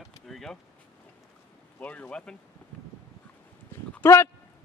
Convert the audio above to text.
There you go. Lower your weapon. Threat!